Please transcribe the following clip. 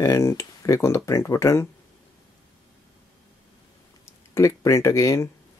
And click on the print button. Click print again.